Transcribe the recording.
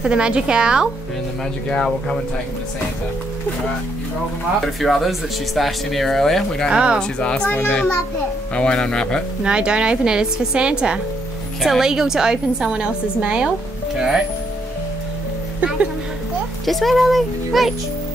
For the magic owl. And the magic owl will come and take them to Santa. Alright, you roll them up. Got a few others that she stashed in here earlier. We don't know what she's asked for now. I won't unwrap it. No, don't open it. It's for Santa. Okay. It's illegal to open someone else's mail. Okay. I can put this. Just wait, Ollie. Wait.